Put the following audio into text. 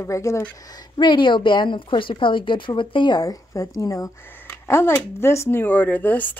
Regular radio band. Of course, they're probably good for what they are, but you know, I like this new order. This